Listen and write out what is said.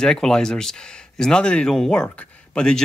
Equalizers, it's not that they don't work, but they